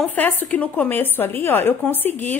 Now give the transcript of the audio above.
Confesso que no começo ali, ó, eu consegui